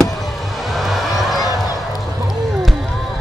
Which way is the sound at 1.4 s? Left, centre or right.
Left.